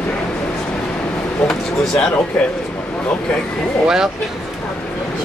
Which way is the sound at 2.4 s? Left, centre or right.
Centre.